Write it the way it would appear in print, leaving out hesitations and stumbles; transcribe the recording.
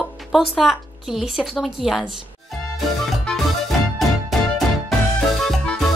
Πώς θα κυλήσει αυτό το μακιγιάζ.